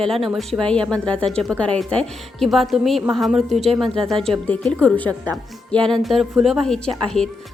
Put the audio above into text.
नमशिवाय या मंत्राचा जप करायचा आहे किंवा तुम्ही महामृत्युंजय मंत्राचा जप देखील करू शकता. यानंतर फुलं व्हायचे आहेत.